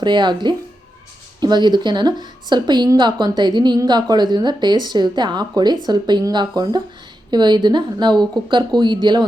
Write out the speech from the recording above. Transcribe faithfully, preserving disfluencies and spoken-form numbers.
Fry ಆಗಲಿ. ಇವಾಗ ಇದಕ್ಕೆ ನಾನು ಸ್ವಲ್ಪ ಹಿಂಗೆ ಹಾಕ್ಕೊತಾ ಇದ್ದೀನಿ. ಹಿಂಗೆ ಹಾಕೊಳ್ಳೋದ್ರಿಂದ ಟೇಸ್ಟ್ ಇರುತ್ತೆ, ಹಾಕ್ಕೊಳ್ಳಿ. ಸ್ವಲ್ಪ ಹಿಂಗೆ ಹಾಕ್ಕೊಂಡು ಇವಾಗ ಇದನ್ನು ನಾವು ಕುಕ್ಕರ್ ಕೂಗಿದೆಯಲ್ಲ.